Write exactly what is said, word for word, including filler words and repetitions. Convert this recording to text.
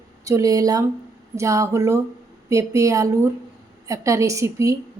চলে এলাম, যা হলো পেঁপে আলুর একটা রেসিপি।